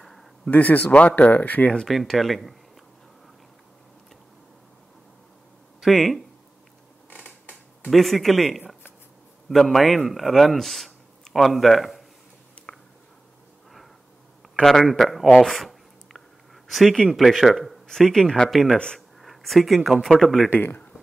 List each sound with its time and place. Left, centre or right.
0.5 s speech: left
1.9 s a man's voice: centre
5.8 s speech: centre
7.2 s a sound: left
7.9 s a man's voice: centre
12.7 s a sound: centre
14.5 s a man's voice: centre
15.4 s a sound: centre
16.6 s a man's voice: centre
18.9 s a sound: centre
20.1 s a man's voice: centre
20.4 s speech: left